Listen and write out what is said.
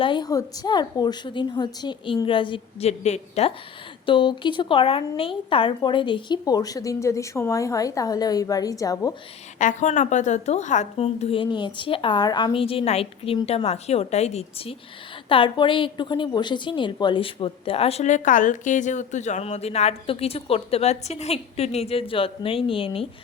হচ্ছে আর পরশু দিন হচ্ছে ইংরাজি যে ডেটটা, তো কিছু করার নেই। তারপরে দেখি পরশু দিন যদি সময় হয় তাহলে ওই বাড়ি যাব। এখন আপাতত হাত মুখ ধুয়ে নিয়েছি, আর আমি যে নাইট ক্রিমটা মাখি ওটাই দিচ্ছি। তারপরে একটুখানি বসেছি নেল পলিশ পরতে। আসলে কালকে যেহেতু জন্মদিন, আর তো কিছু করতে পারছি না, একটু নিজের যত্নই নিয়ে নিই।